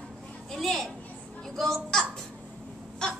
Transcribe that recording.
And then you go up, up.